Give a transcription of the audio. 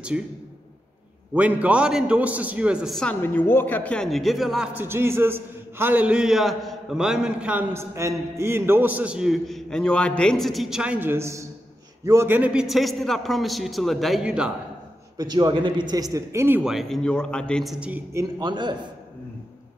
To. When God endorses you as a son, when you walk up here and you give your life to Jesus, hallelujah, the moment comes and He endorses you and your identity changes. You are going to be tested, I promise you, till the day you die. But you are going to be tested anyway in your identity on earth.